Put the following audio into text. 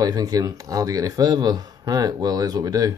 You're thinking, how do you get any further? Right, well, here's what we do.